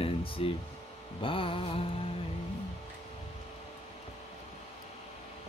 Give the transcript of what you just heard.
Bye.